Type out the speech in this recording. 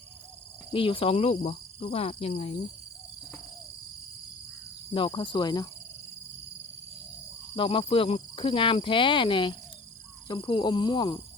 มีอยู่สองลูกบ่หรือว่ายังไงนี่ ดอกเขาสวยเนาะ ดอกมะเฟืองมันคืองามแท้เนี่ย ชมพูอมม่วง